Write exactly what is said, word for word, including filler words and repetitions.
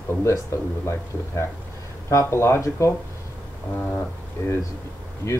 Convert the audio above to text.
The list that we would like to attack. Topological uh, is used.